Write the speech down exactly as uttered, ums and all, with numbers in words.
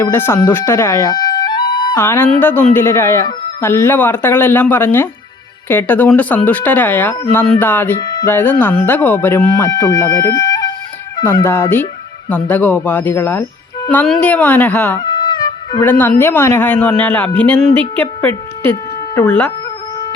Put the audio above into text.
ഇവിടെ സന്തുഷ്ടരായ, ആനന്ദതുന്തിലരായ, നല്ല വാർത്തകളെല്ലാം പറഞ്ഞ് കേട്ടതുകൊണ്ട് സന്തുഷ്ടരായ നന്ദാദി, അതായത് നന്ദഗോപരും മറ്റുള്ളവരും, നന്ദാദി നന്ദഗോപാദികളാൽ നന്ദ്യമാനഹ. ഇവിടെ നന്ദ്യമാനഹ എന്ന് പറഞ്ഞാൽ അഭിനന്ദിക്കപ്പെട്ടിട്ടുള്ള.